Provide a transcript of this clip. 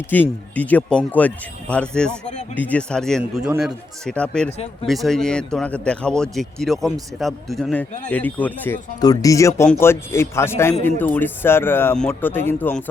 King DJ Pankaj versus DJ Surgeon, দুজনের set আপের বিষয় নিয়ে তোমাকে দেখাবো যে কীরকম সেট আপ দুজনে রেডি করছে। তো ডিজে পঙ্কজ এই ফার্স্ট টাইম কিন্তু উড়িষ্যার মোট্টোতে কিন্তু অংশ।